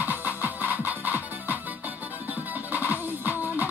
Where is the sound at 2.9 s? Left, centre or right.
Right.